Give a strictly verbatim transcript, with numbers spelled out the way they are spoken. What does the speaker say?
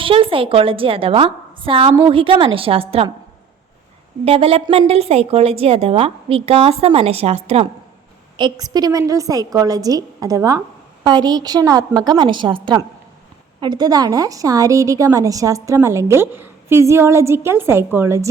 Social psychology അഥവാ സാമൂഹിക മനഃശാസ്ത്രം. ഡെവലപ്മെൻറ്റൽ സൈക്കോളജി അഥവാ വികാസ മനഃശാസ്ത്രം. എക്സ്പെരിമെൻ്റൽ സൈക്കോളജി അഥവാ പരീക്ഷണാത്മക മനഃശാസ്ത്രം. അടുത്തതാണ് ശാരീരിക മനഃശാസ്ത്രം അല്ലെങ്കിൽ ഫിസിയോളജിക്കൽ സൈക്കോളജി.